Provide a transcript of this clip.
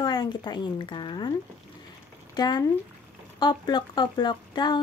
Yang kita inginkan dan oplok-oplok daun.